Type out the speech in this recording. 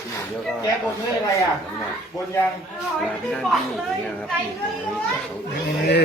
แกบนด้วยอะไรอ่ะ บนยัง เวลาที่นั่นที่นี่ตรงเนี้ยครับนี่ตรงนี้บอกเขา